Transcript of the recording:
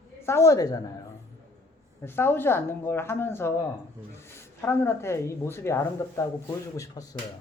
싸워야 되잖아요. 싸우지 않는 걸 하면서 사람들한테 이 모습이 아름답다고 보여주고 싶었어요.